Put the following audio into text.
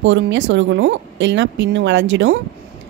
பொறுமையாக சொருகணும், இல்லைனா பின்னு வளைஞ்சிடும்.